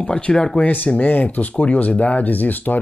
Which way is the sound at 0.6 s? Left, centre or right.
Left.